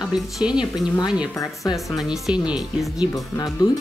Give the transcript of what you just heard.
Облегчение понимания процесса нанесения изгибов на дуй.